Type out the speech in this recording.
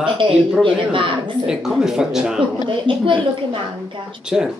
Il problema è come facciamo? È quello che manca. Certo.